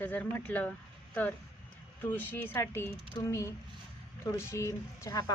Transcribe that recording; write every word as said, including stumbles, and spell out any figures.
जर म्हटलं तर तुळशीसाठी तुम्ही थोडीशी चहा.